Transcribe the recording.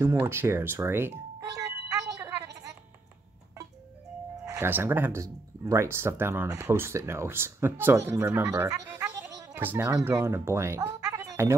Two more chairs, right? Guys, I'm gonna have to write stuff down on a post-it note so I can remember. Because now I'm drawing a blank. I know.